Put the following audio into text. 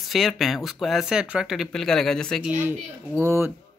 Sphere पे हैं उसको ऐसे अट्रैक्ट रिपेल करेगा जैसे कि वो।